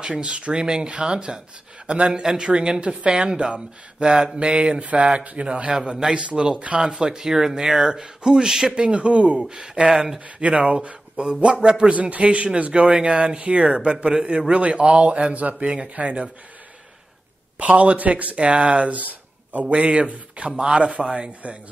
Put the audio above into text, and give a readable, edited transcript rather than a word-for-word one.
Streaming content, and then entering into fandom that may, in fact, have a nice little conflict here and there. Who's shipping who? And, what representation is going on here? But it really all ends up being a kind of politics as a way of commodifying things.